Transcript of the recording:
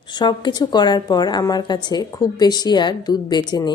সব কিছু করার পর আমার কাছে খুব বেশি আর দুধ বেঁচে নেই।